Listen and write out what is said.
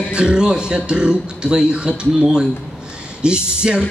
Кровь от рук твоих отмою, и сердце.